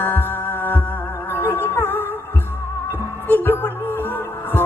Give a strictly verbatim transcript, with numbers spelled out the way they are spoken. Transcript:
ไหนอีตา หญิงอยู่บนนี้ ข